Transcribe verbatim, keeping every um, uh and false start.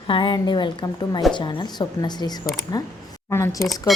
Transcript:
Hi అండి, welcome to my channel Swapnasri Swapna. మనం చేసుకో.